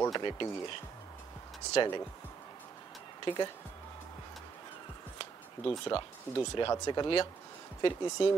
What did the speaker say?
Alternative ये है standing, ठीक है। दूसरा दूसरे हाथ से कर लिया। फिर इसी।